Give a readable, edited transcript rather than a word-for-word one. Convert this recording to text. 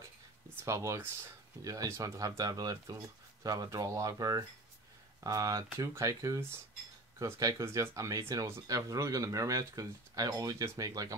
Spellbooks. Yeah, I just want to have the ability to have a draw logger. Two Kycoo, because Kycoo is just amazing. It was really good in the mirror match because I always just make like a